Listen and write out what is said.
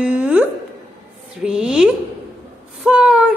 2, 3, 4.